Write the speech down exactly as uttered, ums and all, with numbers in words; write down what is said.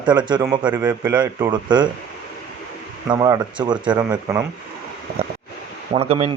തിളച്ച് വരുമ്പോൾ കറിവേപ്പില ഇട്ട് കൊടുത്ത് നമ്മൾ അടച്ച് കുറച്ച് നേരം വെക്കണം. ഉണക്കമീൻ.